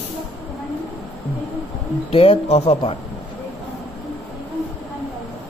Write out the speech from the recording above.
Death of a partner.